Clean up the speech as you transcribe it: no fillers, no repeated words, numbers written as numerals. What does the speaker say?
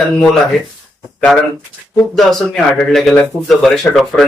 अनमोल आहे, कारण खूपदा असं मी आढळलं गेलं, खूपदा बऱ्याचशा डॉक्टरांनी.